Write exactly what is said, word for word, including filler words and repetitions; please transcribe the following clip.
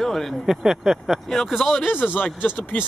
Doing? And, you know, because all it is is like just a piece.